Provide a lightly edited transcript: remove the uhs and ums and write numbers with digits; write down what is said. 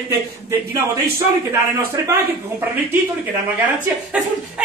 di nuovo dei soldi che danno le nostre banche, che comprano i titoli, che danno la garanzia.